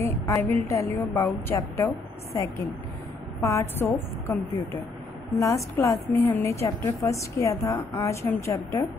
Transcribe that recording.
I will tell you about chapter second, parts of computer. Last class में हमने chapter first किया था, आज हम चैप्टर